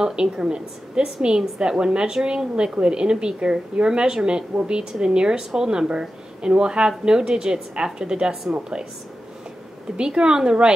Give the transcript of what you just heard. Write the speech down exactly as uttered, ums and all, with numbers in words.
Increments. This means that when measuring liquid in a beaker, your measurement will be to the nearest whole number and will have no digits after the decimal place. The beaker on the right